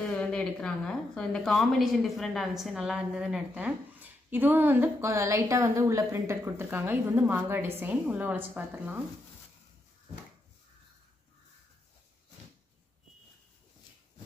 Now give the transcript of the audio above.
வந்து எடுக்கிறாங்க. ஸோ இந்த காம்பினேஷன் டிஃப்ரெண்ட்டாக இருந்துச்சு, நல்லா இருந்ததுன்னு எடுத்தேன். இதுவும் வந்து லைட்டாக வந்து உள்ள பிரிண்டட் கொடுத்துருக்காங்க. இது வந்து மாங்காய் டிசைன். உள்ளே உடச்சி பார்த்துடலாம்.